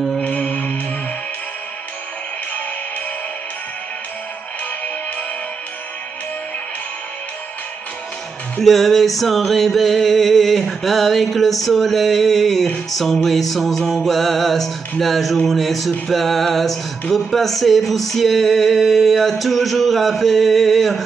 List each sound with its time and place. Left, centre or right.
0.2 s music: left
8.6 s music: centre